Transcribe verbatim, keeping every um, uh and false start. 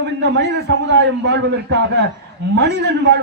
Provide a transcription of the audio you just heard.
இந்த மனித சமுதாயம் வாழ்வதற்காக, மனிதன் வாழ்.